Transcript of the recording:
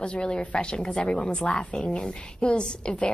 Was really refreshing because everyone was laughing, and he was very